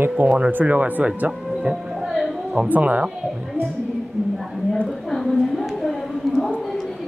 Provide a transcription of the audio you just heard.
국립공원을 출력할 수가 있죠. 이렇게 엄청나요?